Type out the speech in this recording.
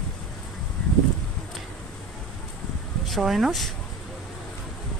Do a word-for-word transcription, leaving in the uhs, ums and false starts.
Sajnos.